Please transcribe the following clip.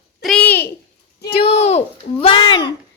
3, 2, 1.